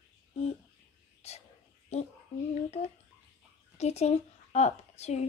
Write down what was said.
Getting up to.